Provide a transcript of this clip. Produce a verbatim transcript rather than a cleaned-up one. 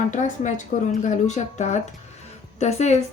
Contrast match करून घालू शकतात. तसेच.